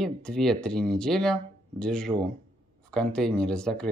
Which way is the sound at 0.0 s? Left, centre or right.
Centre.